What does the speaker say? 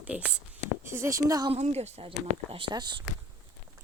Birlikteyiz. Size şimdi hamamı göstereceğim arkadaşlar.